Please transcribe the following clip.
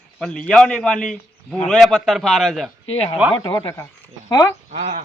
પણ લઈ આવો ને એક વારની, ભૂરો એ પથ્થર ફારે છે. એ હા, 100%. હો. હા.